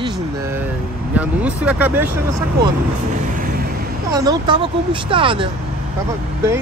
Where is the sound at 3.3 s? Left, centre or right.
Right.